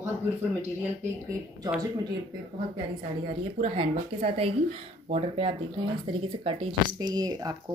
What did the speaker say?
बहुत beautiful material पे, crepe georgette material पे बहुत प्यारी साड़ी आ रही है। पूरा हैंडवर्क के साथ आएगी। बॉर्डर पे आप देख रहे हैं इस तरीके से कट एजेस पे ये आपको।